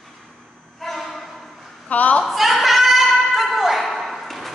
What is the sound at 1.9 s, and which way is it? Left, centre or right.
Speech, left.